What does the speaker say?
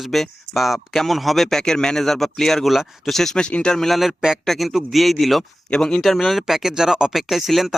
আসবে বা কেমন হবে প্যাকের ম্যানেজার বা প্লেয়ারগুলা। তো শেষমেশ ইন্টার মিলানের প্যাকটা কিন্তু দিয়েই দিল এবং ইন্টার মিলানের প্যাকের যারা অপেক্ষায় ছিলেন।